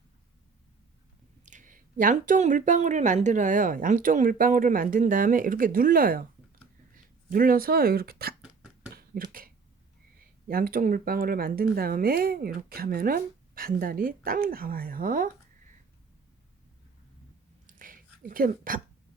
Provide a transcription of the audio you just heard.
양쪽 물방울을 만들어요. 양쪽 물방울을 만든 다음에 이렇게 눌러요. 눌러서 이렇게 다 이렇게 양쪽 물방울을 만든 다음에 이렇게 하면은 반달이 딱 나와요. 이렇게.